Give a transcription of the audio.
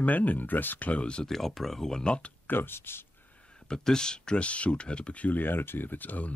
Men in dress clothes at the opera who were not ghosts. But this dress suit had a peculiarity of its own.